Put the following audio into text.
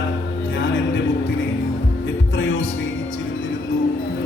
ഞാൻ എന്റെ മുത്തിനെ എത്രയോ സ്നേഹിച്ചിരുന്നിരുന്നു.